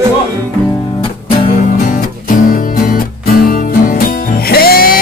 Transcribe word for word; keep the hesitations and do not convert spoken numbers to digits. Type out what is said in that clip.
Hey.